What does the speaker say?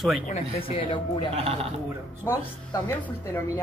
Sueño. Una especie de locura. Locura, un sueño. Vos también fuiste nominado.